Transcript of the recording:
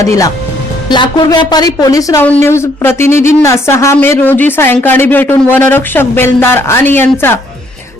दिला. लाकूड व्यापारी police round news प्रतिनिधींना 6 मे रोजी सायंकाळी भेटून वनरक्षक बेलदार आणि यांचा.